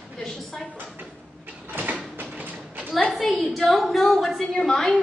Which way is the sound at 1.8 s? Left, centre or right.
Right.